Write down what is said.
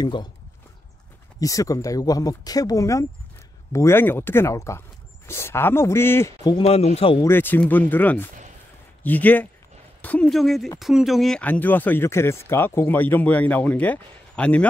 거 있을 겁니다. 요거 한번 캐보면 모양이 어떻게 나올까? 아마 우리 고구마 농사 오래 진 분들은 이게 품종이 안 좋아서 이렇게 됐을까? 고구마 이런 모양이 나오는 게 아니면.